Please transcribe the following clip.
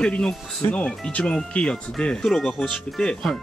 ヘリノックスの一番大きいやつで、黒が欲しくて、はい。